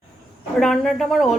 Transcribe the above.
রান্নাটা আমার।